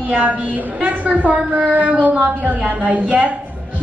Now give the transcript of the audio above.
Miyabi. Next performer will not be Eliana yet.